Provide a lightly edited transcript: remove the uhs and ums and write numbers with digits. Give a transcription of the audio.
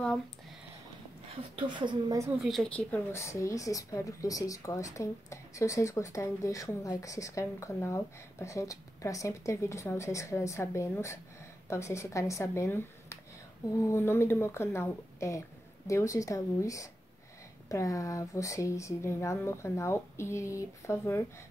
Eu tô fazendo mais um vídeo aqui pra vocês, espero que vocês gostem. Se vocês gostarem, deixa um like, se inscreve no canal, pra sempre ter vídeos novos, vocês ficarem sabendo, pra vocês ficarem sabendo. O nome do meu canal é Deuses da Luz, pra vocês irem lá no meu canal e, por favor,